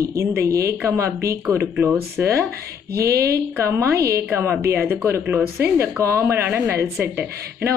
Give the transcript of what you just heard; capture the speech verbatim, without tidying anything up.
இந்த ஏ கமா பிக்கு ஒரு close, A comma A comma B அதுக்கு ஒரு க்ளோஸு, இந்த காமனான நல் செட்டு. ஏன்னா.